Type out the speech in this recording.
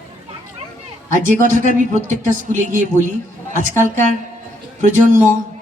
আর যে কথাটা আমি প্রত্যেকটা স্কুলে গিয়ে বলি, আজকালকার প্রজন্ম।